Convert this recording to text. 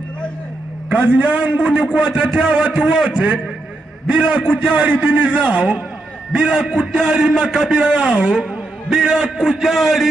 Kazi yangu ni kuwatetea watu wote bila kujali dini zao, bila kujali makabila yao, bila kujali.